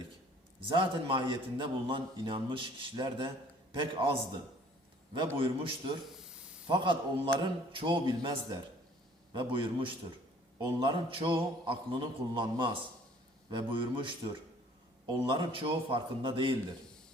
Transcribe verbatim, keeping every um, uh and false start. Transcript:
Zaten mahiyetinde bulunan inanmış kişiler de pek azdı. Ve buyurmuştur: Fakat onların çoğu bilmezler. Ve buyurmuştur: Onların çoğu aklını kullanmaz. Ve buyurmuştur: Onların çoğu farkında değildir.